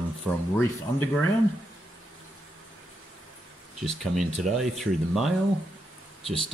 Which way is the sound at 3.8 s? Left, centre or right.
Centre.